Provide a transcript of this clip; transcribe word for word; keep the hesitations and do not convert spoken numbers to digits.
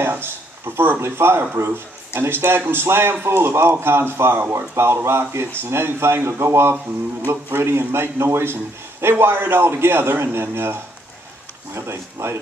Preferably fireproof, and they stack them slam full of all kinds of fireworks, bottle rockets, and anything that'll go up and look pretty and make noise, and they wire it all together, and then, uh, well, they light it.